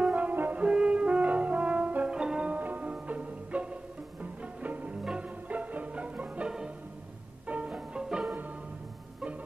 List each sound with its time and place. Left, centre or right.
0.0 s french horn: right
2.0 s music: centre
2.6 s music: right
2.9 s music: right
7.7 s music: centre